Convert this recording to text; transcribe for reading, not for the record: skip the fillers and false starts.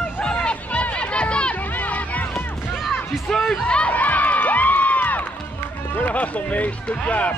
She's safe! Way to hustle, Mace. Good job.